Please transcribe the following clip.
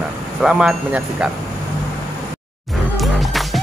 Selamat menyaksikan.